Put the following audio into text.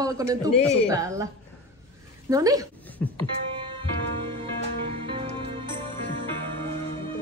Valkoinen tupsu täällä. No niin.